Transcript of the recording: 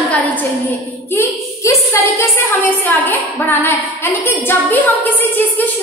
जानकारी चाहिए कि किस तरीके से हमें इसे आगे बढ़ाना है। यानी कि जब भी हम किसी चीज की